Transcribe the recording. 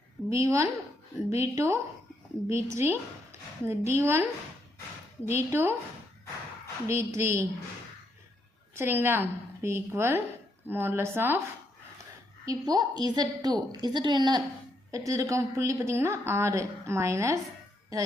B1, B2, B3, D1, D2, D3, சரிங்களா? Equal modulus of, இப்போது Z two என்ன எடுத்துருக்கோம்? புள்ளி பார்த்திங்கன்னா ஆறு மைனஸ்.